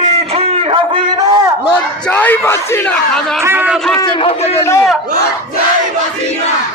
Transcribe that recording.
লজ্জায় বাঁচি না, হাজার হাজার লাশের মধ্যে গেলি।